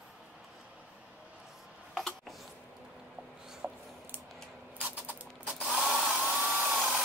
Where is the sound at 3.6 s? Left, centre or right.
Centre.